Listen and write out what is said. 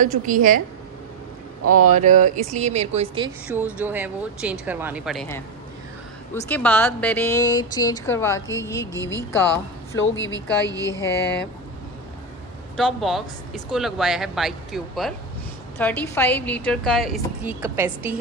चुकी है और इसलिए मेरे को इसके शूज़ जो है वो चेंज करवाने पड़े हैं। उसके बाद मैंने चेंज करवा के ये गिवी का, फ्लो गिवी का ये है टॉप बॉक्स, इसको लगवाया है बाइक के ऊपर। 35 लीटर का इसकी कैपेसिटी।